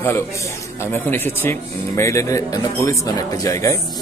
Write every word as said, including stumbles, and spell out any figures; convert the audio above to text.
Hello, আমি এখন এসেছি মেরিল্যান্ডের অ্যানাপোলিস নামে একটা জায়গায়।